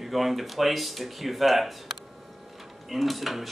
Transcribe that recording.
You're going to place the cuvette into the